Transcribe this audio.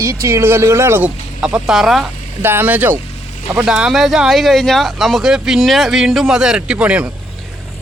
ഈ ചീളുകല്ലുകൾ ഇളകും. അപ്പോൾ തറ ഡാമേജ് ആവും. അപ്പോൾ ഡാമേജ് ആയി കഴിഞ്ഞാൽ നമുക്ക് പിന്നെ വീണ്ടും അത് ഇരട്ടിപ്പണിയാണ്.